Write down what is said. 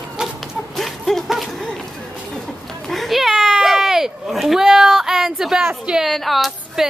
Yay! Will and Sebastian are spinning.